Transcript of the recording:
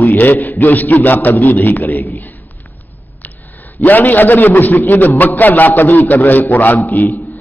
हुई है जो इसकी नाकदरी नहीं करेगी। यानी अगर ये मुशरिकीन मक्का नाकदरी कर रहे हैं कुरान की,